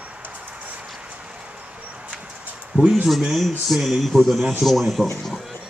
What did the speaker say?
Please remain standing for the national anthem.